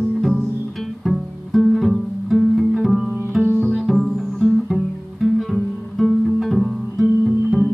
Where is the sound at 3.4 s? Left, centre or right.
Right.